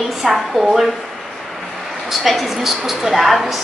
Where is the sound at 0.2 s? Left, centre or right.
Centre.